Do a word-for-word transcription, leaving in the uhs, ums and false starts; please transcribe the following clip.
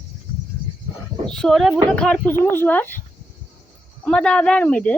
Sonra burada karpuzumuz var. Ama daha vermedi.